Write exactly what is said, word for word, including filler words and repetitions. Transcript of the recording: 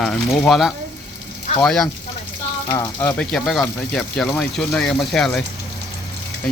อ่าหมูพอละ พอยัง อ่าเออไปเก็บไปก่อนไปเก็บเก็บแล้วมาอีกชุดนึงเองมาแช่เลย